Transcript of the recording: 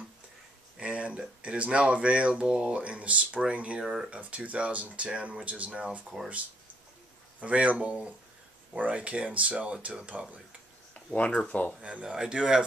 And it is now available in the spring here of 2010, which is now, of course, available where I can sell it to the public. Wonderful. And I do have